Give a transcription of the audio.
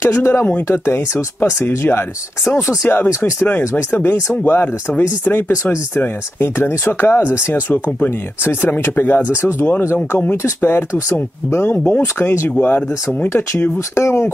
Que ajudará muito até em seus passeios diários. São sociáveis com estranhos, mas também são guardas, talvez estranhem pessoas estranhas, entrando em sua casa sem a sua companhia. São extremamente apegados a seus donos, é um cão muito esperto, são bons cães de guarda, são muito ativos, amam